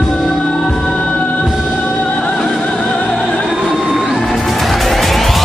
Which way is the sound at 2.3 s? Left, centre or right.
Centre.